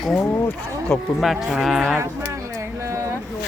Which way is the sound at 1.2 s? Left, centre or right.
Centre.